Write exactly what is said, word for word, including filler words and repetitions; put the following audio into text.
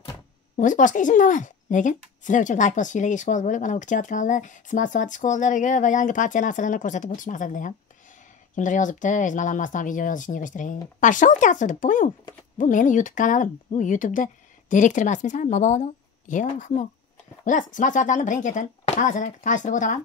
O'zi boshqa ishim naval. Lekin sizlar uchun like bosishinglarga ishqiboz bo'lib, mana kutayotganlar smart soat ishqibozlariga va yangi partiya narsalarni ko'rsatib o'tish maqsadida ham. Kimdir yozibdi, ezmalanmasdan video yozishni yig'ishtiring. Пошел ты отсюда, понял? Bu meni YouTube kanalim. Bu YouTube'da direktor emasmisan, mabodo? Yo'q, ahmoq. Xullas, smart soatlarni birin-ketin hammasini tanishtirib o'taman.